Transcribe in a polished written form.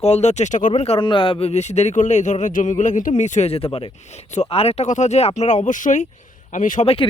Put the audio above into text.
Call দেওয়ার চেষ্টা করবেন, কারণ বেশি দেরি করলে এই ধরনের জমিগুলো কিন্তু মিস হয়ে যেতে পারে। সো আর একটা কথা যে আপনারা অবশ্যই, আমি সবাইকে